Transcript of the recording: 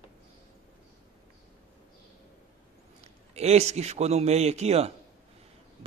Esse que ficou no meio aqui, ó.